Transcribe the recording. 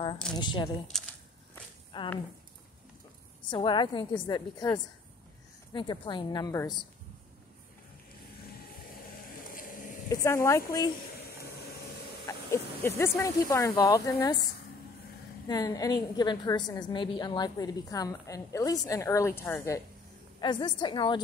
A new Chevy. So what I think is that because I think they're playing numbers, it's unlikely, if this many people are involved in this, then any given person is maybe unlikely to become at least an early target. As this technology